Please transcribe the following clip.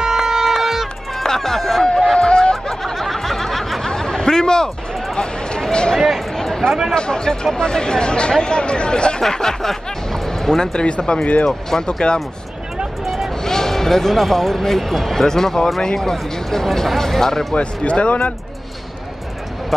¡Primo! Oye, dámela porque es copa de que. Una entrevista para mi video. ¿Cuánto quedamos? 3-1 a favor México. 3-1 a favor México. La siguiente ronda. Arre pues. ¿Y usted, Donald?